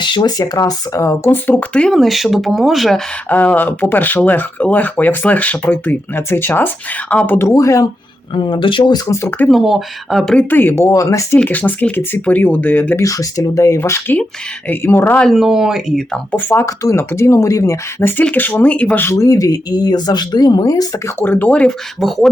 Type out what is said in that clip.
Щось якраз конструктивне, що допоможе, по-перше, легко, якось легше пройти цей час, а по-друге, до чогось конструктивного прийти, бо настільки ж, наскільки ці періоди для більшості людей важкі, і морально, і там по факту, і на подійному рівні, настільки ж вони і важливі, і завжди ми з таких коридорів виходимо.